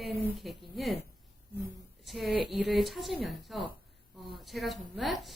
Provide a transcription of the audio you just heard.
된 계기는 제 일을 찾으면서 제가 정말